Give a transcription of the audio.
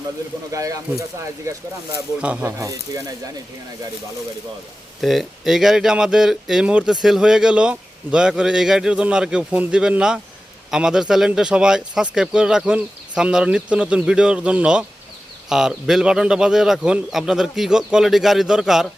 আমরা যদি কোনো গাড়ি আমার কাছে আয় জিজ্ঞাসা করে, আমরা বলবো যে হ্যাঁ, এই ঠিকানায় যান, এই ঠিকানায় গাড়ি ভালো গাড়ি পাওয়া যায়। তো এই গাড়িটা আমাদের এই মুহূর্তে সেল হয়ে গেল। দয়া করে এই গাড়িটির জন্য আর কেউ ফোন দিবেন না। আমাদের চ্যানেলটা সবাই সাবস্ক্রাইব করে রাখুন সামনে আরও নিত্য নতুন ভিডিওর জন্য, আর বেল বাটনটা বাজিয়ে রাখুন আপনাদের কী কোয়ালিটি গাড়ি দরকার।